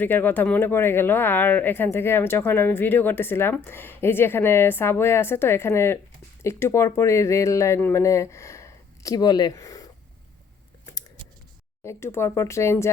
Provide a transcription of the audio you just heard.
আফ্রিকার কথা মনে পড়ে গেল। আর এখান থেকে আমি যখন ভিডিও করতেছিলাম, এই যে এখানে সাবওয়ে আছে, তো এখানে একটু পরপরই রেল লাইন, মানে কি বলে, একটু পরপর ট্রেন যায়।